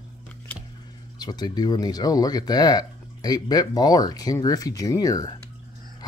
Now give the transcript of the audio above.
That's what they do in these. Oh, look at that. 8-bit baller, Ken Griffey Jr.